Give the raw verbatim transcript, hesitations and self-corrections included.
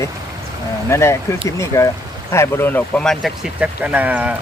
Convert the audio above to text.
อ่านั่นแหละคือคลิปนี้ก็ถ่ายบ่โดนดอกประมาณจักสิบจักอันน่ะ